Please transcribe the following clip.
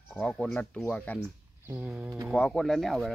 ขอคนละตัวกัน ขอคนละแนวกัน